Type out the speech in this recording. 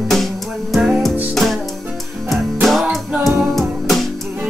One night stand. I don't know.